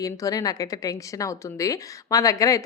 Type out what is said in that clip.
దీంతోనే నాకైతే టెన్షన్ అవుతుంది. మా దగ్గర అయితే.